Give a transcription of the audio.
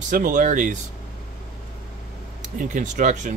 Similarities in construction.